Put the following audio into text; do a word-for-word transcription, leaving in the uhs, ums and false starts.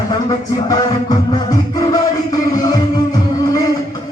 വെച്ച് പറക്കുന്ന ദിക്റുപാടി കിളിയെ നില്ല്.